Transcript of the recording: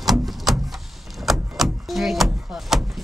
Very difficult.